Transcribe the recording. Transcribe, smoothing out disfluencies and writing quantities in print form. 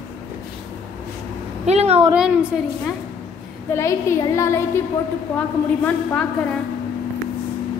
இல்லைங்க, ஒரே நிமிஷம் இருங்க. இந்த லைட்டு எல்லா லைட்டையும் போட்டு பார்க்க முடியுமான்னு பார்க்குறேன்.